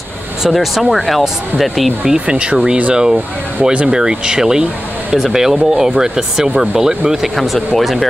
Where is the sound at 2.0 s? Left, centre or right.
Centre.